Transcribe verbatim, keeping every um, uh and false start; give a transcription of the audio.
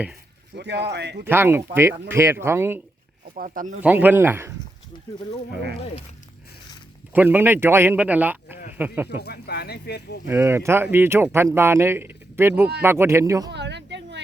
ทางเพจของ เอาปลาตัน ของเพิ่นล่ะ คือเป็นโลมาลงเลย คนเบิ่งในจอเห็นเบิดนั่นละ โชคพันป่าในเฟซบุ๊ก เออถ้ามีโชคพันปลาในเฟซบุ๊กปรากฏเห็นอยู่ เอาน้ำจังหน่วย